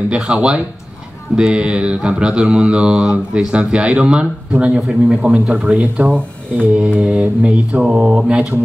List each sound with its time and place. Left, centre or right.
0.1 s speech: centre